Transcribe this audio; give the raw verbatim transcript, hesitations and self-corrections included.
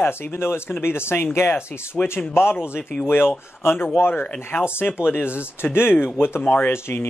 Even though it's gonna be the same gas, he's switching bottles, if you will, underwater, and how simple it is to do with the Mares Genius.